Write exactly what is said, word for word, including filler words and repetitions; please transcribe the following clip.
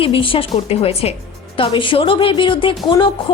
বিশ্বাস করতে হয়েছে। তবে সৌরভের বিরুদ্ধে কোনো।